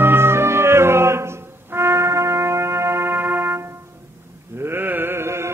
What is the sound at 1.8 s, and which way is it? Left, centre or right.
Brass instrument, right.